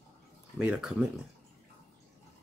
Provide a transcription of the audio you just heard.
Made a commitment.